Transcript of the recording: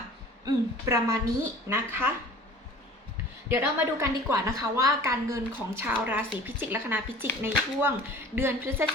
ประมาณนี้นะคะ เดี๋ยวเรามาดูกันดีกว่านะคะว่าการเงินของชาวราศีพิจิกและคณะพิจิกในช่วงเดือนพฤศจิ